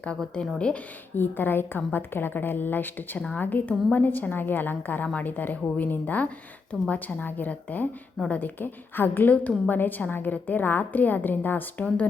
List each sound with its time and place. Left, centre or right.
0.3 s speech: centre
1.1 s a woman's voice: left